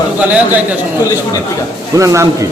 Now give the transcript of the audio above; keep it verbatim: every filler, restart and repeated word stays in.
দোকানে যাইতে চল্লিশ ফুটের থেকে। ওনার নাম কি?